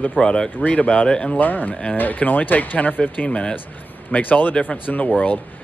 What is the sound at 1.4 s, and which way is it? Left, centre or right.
Speech, left.